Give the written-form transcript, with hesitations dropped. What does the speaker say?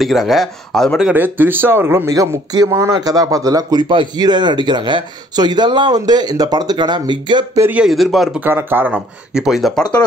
நடிக்கிறாங்க. அது மட்டும் கிடையாது, த்ரிஷா அவர்களும் மிக முக்கியமான கதாபாத்திரத்தில் குறிப்பாக ஹீரோயின் நடிக்கிறாங்க. ஸோ இதெல்லாம் வந்து இந்த படத்துக்கான மிகப்பெரிய எதிர்பார்ப்புக்கான காரணம். இப்போ இந்த படத்தோட